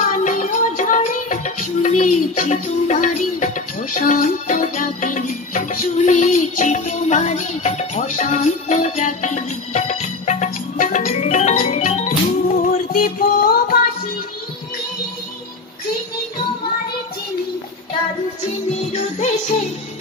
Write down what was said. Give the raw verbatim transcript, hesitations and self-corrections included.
ঝড়ে শুনেছি তোমারি অশান্ত রাগিনী, শুনেছি তোমারি অশান্ত রাগিনী। দূর দ্বীপবাসিনী, চিনি তোমারে চিনি, দারুচিনির দেশে।